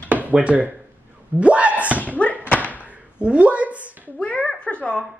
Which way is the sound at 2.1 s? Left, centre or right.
Left.